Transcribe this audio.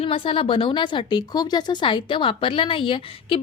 मसाला बनवण्यासाठी खूप जास्त साहित्य वापरलं नाहीये की.